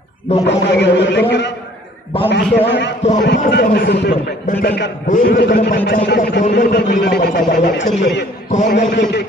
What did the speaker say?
नौका के ᱚᱞᱮᱫ ᱠᱟᱱᱟ ᱵᱟᱝ ᱡᱤᱛᱟᱹᱜᱼᱟ तो अपना से हमें सिर्फ मेनखान गोल को कने बचाव किदा, कॉर्नर को नीलिमा बचाव दाड़िया। चलिए कॉर्नर के।